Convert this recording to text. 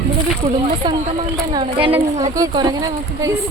ഇവിടെ ഒരു കുടുംബ സംഗമം തന്നെയാണ്. നോക്ക്, കുരങ്ങനെ നോക്ക് ഗൈസ്.